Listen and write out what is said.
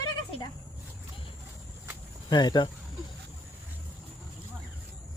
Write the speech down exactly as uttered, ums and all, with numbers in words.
হ্যাঁ, এটা।